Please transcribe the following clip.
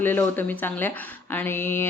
होतं मी चांगल्या. आणि.